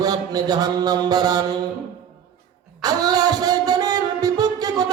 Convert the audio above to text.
আপনি জাহান্নাম বাড়ান। আল্লাহ শয়তানের বিপক্ষে কথা।